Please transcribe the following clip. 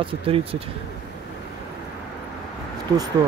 20-30 в ту сторону.